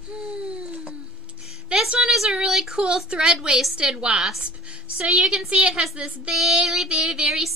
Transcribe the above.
This one is a really cool thread-waisted wasp. So you can see it has this very, very, very